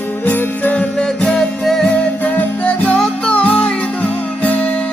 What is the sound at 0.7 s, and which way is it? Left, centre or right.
Music, left.